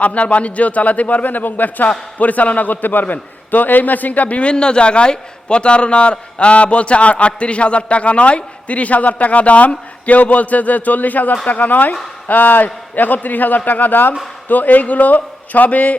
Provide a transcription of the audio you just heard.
আপনার বাণিজ্য চালাতে পারবেন এবং ব্যবসা পরিচালনা করতে পারবেন। তো এই মেশিনটা বিভিন্ন জায়গায় প্রতারণার বলছে 38,000 টাকা নয়, 30,000 টাকা দাম। কেউ বলছে যে 40,000 টাকা নয়, 31,000 টাকা দাম। তো এইগুলো সবই।